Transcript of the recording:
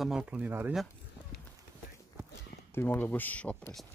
Malo planinarenja. Ti bi mogla da budeš oprezna.